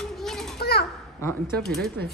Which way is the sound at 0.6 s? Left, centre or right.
Left.